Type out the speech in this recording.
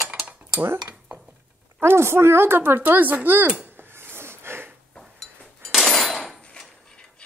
Ué? Ah, não fui eu que apertei isso aqui?